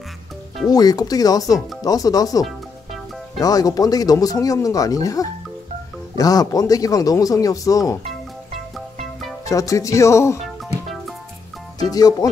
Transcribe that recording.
오, 얘 껍데기 나왔어. 나왔어, 나왔어. 야, 이거 번데기 너무 성의 없는 거 아니냐? 야, 번데기방 너무 성의 없어. 자, 드디어.